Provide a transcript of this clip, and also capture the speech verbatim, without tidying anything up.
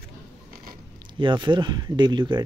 या फिर W cat.